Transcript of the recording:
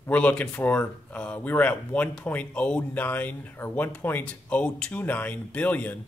We're looking for, we were at 1.09 or 1.029 billion.